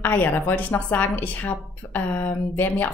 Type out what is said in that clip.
Ah ja, da wollte ich noch sagen, ich habe, wer mir